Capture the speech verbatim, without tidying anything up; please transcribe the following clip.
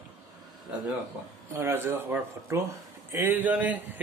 ৰাজহুৱা সভা। ৰাজহুৱা সভাৰ ফটো। এইজনী।